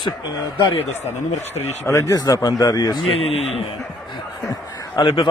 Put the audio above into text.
Darię dostanę, numer 45. Ale nie zna pan Darii jeszcze. Nie, nie, nie, nie, nie. Ale bywa.